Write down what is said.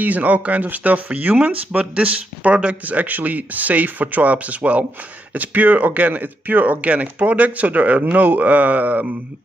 And all kinds of stuff for humans, but this product is actually safe for Tribes as well. It's pure organic product, so there are no